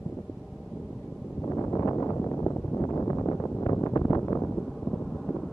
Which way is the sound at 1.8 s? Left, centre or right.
Left.